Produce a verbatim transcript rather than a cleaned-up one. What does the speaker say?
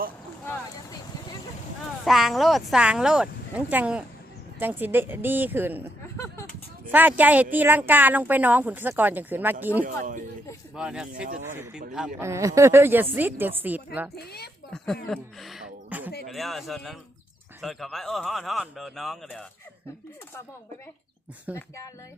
สร้างโลดสร้างโลดมันจัง จังสิได้ดีขึ้น ซาใจให้ตีลังกาลงไปน้องผุนสะกอนจังขึ้นมากิน บ่เนี่ยสิจะสิตินทำ เอออย่าซิดอย่าสิดวะ เดี๋ยวสดนั้น สดเข้าไปโอ้ฮ้อนฮ้อนโดนน้องก็เดี๋ยว ปลาบ่งไปไหม จัดการเลย